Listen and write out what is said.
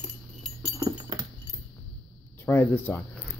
Try this on.